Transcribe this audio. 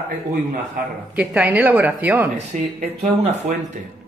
Uy, una jarra. Que está en elaboración. Sí, esto es una fuente.